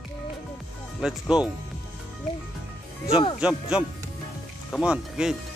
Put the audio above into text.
Let's go. Jump, jump, jump. Come on, again.